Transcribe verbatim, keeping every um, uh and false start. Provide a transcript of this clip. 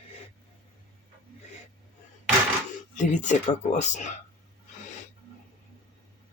Дивіться, яка класна.